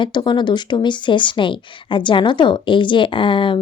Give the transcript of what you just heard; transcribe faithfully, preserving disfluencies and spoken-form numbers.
তো কোনো দুষ্টুমির শেষ নেই। আর জানো তো, এই যে।